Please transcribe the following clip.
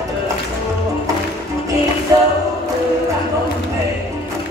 It's over, I'm gonna make.